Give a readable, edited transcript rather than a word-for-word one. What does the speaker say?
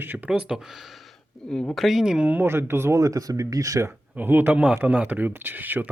Чи просто в Україні можуть дозволити собі більше глутамата натрію, чи що там.